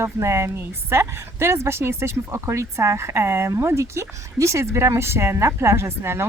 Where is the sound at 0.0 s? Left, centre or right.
Right.